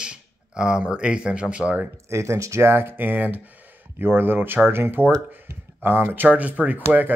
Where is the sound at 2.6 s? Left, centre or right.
Right.